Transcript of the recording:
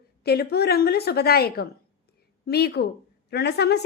తెలుపు రంగులు శుభదాయకం. మీకు రుణ సమస్య.